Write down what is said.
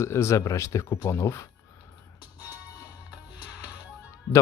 Zebrać tych kuponów.